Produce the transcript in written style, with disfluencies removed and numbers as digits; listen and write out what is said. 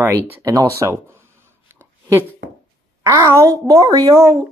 Right, and also, hit... Ow, Mario!